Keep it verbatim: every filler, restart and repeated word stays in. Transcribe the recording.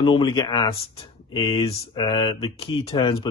I normally get asked is uh, the key turns, but